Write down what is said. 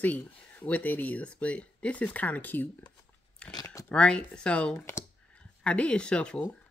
See what that is, but this is kind of cute, right? So I did shuffle.